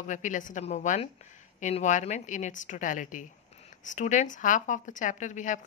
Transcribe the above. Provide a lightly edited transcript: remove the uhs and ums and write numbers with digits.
Geography lesson number 1, Environment in its Totality. Students, half of the chapter we have